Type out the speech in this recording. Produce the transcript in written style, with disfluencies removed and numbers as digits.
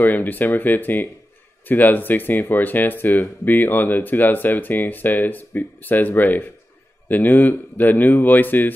December 15th, 2016 for a chance to be on the 2017 Says Brave. The New Voices.